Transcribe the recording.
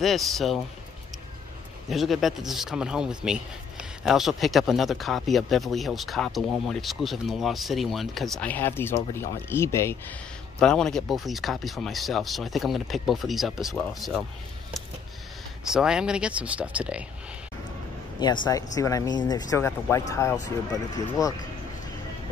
This, so there's a good bet that this is coming home with me. I also picked up another copy of Beverly Hills Cop, the Walmart exclusive and the Lost City one, because I have these already on eBay, but I want to get both of these copies for myself, so I think I'm going to pick both of these up as well. So I am going to get some stuff today. Yes, I see what I mean. They've still got the white tiles here, but if you look,